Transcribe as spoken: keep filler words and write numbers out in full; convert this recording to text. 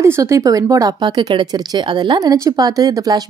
சொத்து இப்ப வெண்பாவோட அப்பாக்கு கிடைச்சிருச்சு. அதெல்லாம் நினைச்சு பார்த்து இந்த பிளாஷ்.